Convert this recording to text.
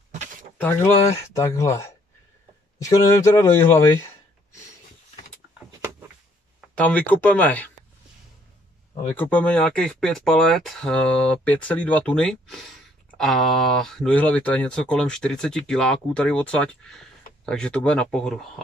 Takhle, takhle. Teďka nevím teda do Jihlavy. Tam vykopeme. Vykopeme nějakých 5 palet, 5,2 tuny. A do Jihlavy to je něco kolem 40 kiláků tady odsaď. Takže to bude na pohodu.